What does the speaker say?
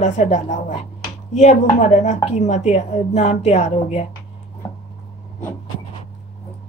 सा डाला हुआ है। ये अब हमारा ना कीमा तैयार, नान तैयार हो गया।